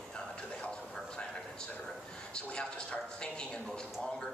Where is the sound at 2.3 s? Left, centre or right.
Centre.